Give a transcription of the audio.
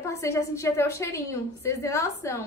Passei, já senti até o cheirinho, vocês têm noção.